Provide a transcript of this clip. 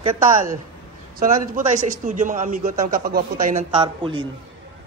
¿Qué tal? So nandito po tayo sa studio, mga amigo, at kapagawa po tayo ng tarpaulin.